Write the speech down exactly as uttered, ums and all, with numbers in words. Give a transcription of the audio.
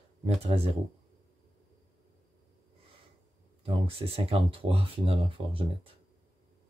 Mettre à zéro. Donc, c'est cinquante-trois finalement qu'il faut que je mette.